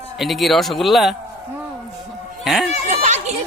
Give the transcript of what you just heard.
এটা কি রসগোল্লা? হ্যাঁ।